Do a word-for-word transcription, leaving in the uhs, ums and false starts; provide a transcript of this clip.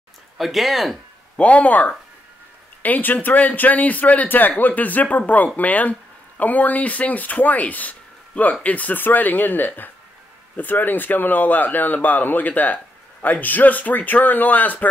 Again, Walmart. Ancient thread, Chinese thread attack. Look, the zipper broke, man. I've worn these things twice. Look, it's the threading, isn't it? The threading's coming all out down the bottom. Look at that. I just returned the last pair.